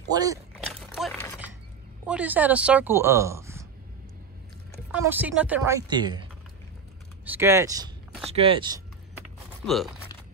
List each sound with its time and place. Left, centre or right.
0.1 s speech: centre
0.9 s a sound: centre
2.0 s speech: centre
4.9 s speech: centre
7.2 s speech: centre